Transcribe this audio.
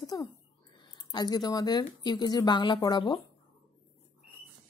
তো আজকে তোমাদের ইউকেজির বাংলা পড়াবো।